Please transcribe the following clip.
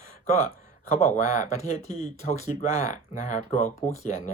ก็เขาบอกว่าประเทศที่เขาคิดว่านะครับตัวผู้เขียนเนี่ย